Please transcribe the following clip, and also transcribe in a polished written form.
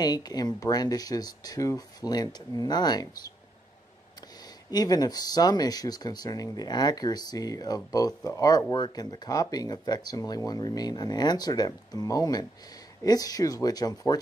And brandishes two flint knives. Even if some issues concerning the accuracy of both the artwork and the copying of Facsimile 1 remain unanswered at the moment, issues which